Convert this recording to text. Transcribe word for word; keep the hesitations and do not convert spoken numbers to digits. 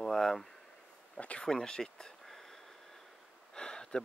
Og eh, jeg har ikke funnet skitt. Det